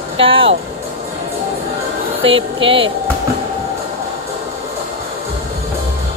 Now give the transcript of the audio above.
9 10 โอเค